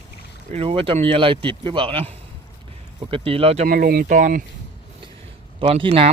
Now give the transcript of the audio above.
ไม่รู้ว่าจะมีอะไรติดหรือเปล่านะ ปกติเราจะมาลงตอนที่น้ำ